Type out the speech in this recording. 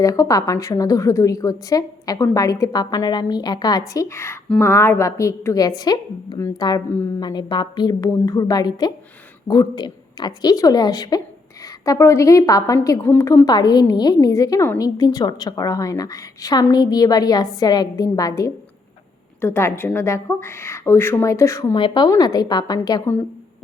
দেখো পাপান সোনা দৌড়োদৌড়ি করছে। এখন বাড়িতে পাপান আর আমি একা আছি, মা আর বাপি একটু গেছে তার মানে বাপির বন্ধুর বাড়িতে ঘুরতে, আজকেই চলে আসবে। তারপর ওইদিকে আমি পাপানকে ঘুম টুম পাড়িয়ে নিয়ে নিজেকে না অনেক দিন চর্চা করা হয় না, সামনেই বিয়ে বাড়ি আসছে আর একদিন বাদে, তো তার জন্য দেখো ওই সময় তো সময় পাবো না, তাই পাপানকে এখন।